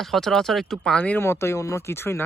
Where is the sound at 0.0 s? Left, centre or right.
Centre.